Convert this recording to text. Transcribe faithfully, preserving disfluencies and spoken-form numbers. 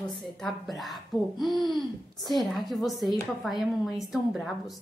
Você tá brabo? Hum, será que você e o papai e a mamãe estão brabos?